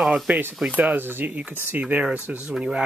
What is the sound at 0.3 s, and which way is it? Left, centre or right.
Speech, right.